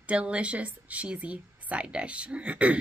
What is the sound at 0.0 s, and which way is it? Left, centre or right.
A woman's voice, centre.